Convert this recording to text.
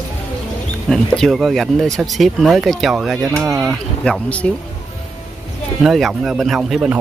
Mình chưa có rảnh để sắp xếp nới cái chòi ra cho nó rộng xíu, nới rộng ra bên hông phía bên.